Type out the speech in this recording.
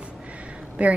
Very